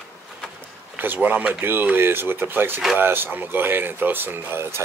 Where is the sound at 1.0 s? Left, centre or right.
Right.